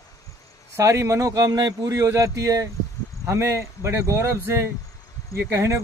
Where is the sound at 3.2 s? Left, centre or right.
Right.